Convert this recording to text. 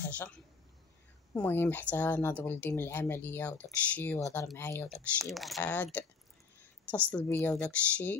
حاجة. المهم حتى ناض ولدي من العملية وداك الشيء وهضر معايا وداك الشيء، وعاد اتصل بيا وداك الشيء.